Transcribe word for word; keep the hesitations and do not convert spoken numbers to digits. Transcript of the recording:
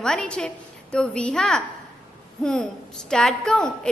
રમવાની છે. તો વિહા, હું સ્ટાર્ટ કહું.